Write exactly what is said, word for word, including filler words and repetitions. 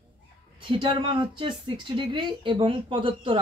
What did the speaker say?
থিটার মান হচ্ছে সিক্সটি ডিগ্রি এবং প্রদত্ত।